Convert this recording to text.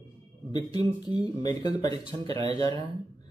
Victim की medical परीक्षण कराया जा रहा है।